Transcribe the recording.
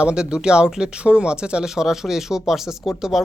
আমাদের দুটি outlet showroom আছে, চাইলে সরাসরি এসেও পারচেস করতে পারবেন।